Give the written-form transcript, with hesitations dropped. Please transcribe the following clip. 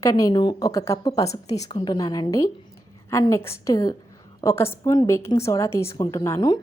ఇక్కడ నేను ఒక కప్పు పసుపు తీసుకుంటున్నానండి. And next ఒక spoon baking soda తీసుకుంటున్నాను.